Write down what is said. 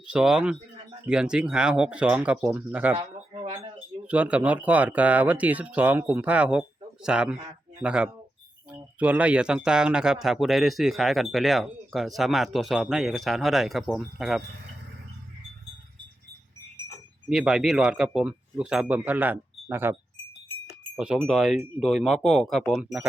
12 เดือนสิงหา 62 ครับผมนะครับ ส่วนกำหนดคลอดก็วันที่ 12 กุมภา 63 นะครับ ส่วนรายละเอียดต่างๆนะครับ ถ้าผู้ใดได้ซื้อขายกันไปแล้ว ก็สามารถตรวจสอบในเอกสารเฮาได้ครับผมนะครับ มีใบมีหลอดครับผม ลูกสาวเบิ่มพันล้านนะครับ ผสมโดยหมอโก้ครับผมนะครับ